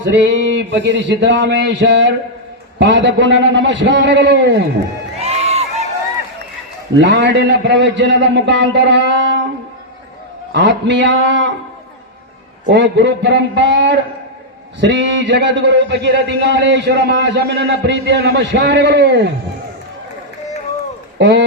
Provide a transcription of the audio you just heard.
ಶ್ರೀ ಫಕೀರ್ ಸಿದ್ದರಾಮೇಶ್ವರ್ ಪಾದಕ್ಕೂ ನನ್ನ ನಮಸ್ಕಾರಗಳು. ನಾಡಿನ ಪ್ರವಚನದ ಮುಖಾಂತರ ಆತ್ಮೀಯ ಓ ಗುರು ಪರಂಪರ್ ಶ್ರೀ ಜಗದ್ಗುರು ಫಕೀರ ದಿಂಗಾಲೇಶ್ವರ ಮಹಾಸ್ವಾಮಿ ನನ್ನ ಪ್ರೀತಿಯ ನಮಸ್ಕಾರಗಳು. ಓ.